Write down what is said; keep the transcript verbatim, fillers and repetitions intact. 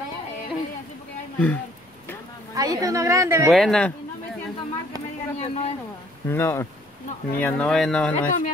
Ahí está uno grande, ¿ves? Buena. Y no me siento mal que me digan niña Noé. No, niña Noé no, no es.